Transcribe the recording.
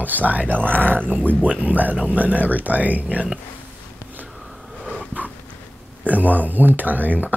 Outside a lot, and we wouldn't let them and everything. And one time.